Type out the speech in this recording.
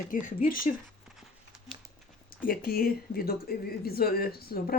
Таких віршів, які зображені.